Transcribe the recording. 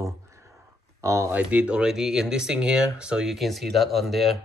I did already in this thing here, so you can see that on there.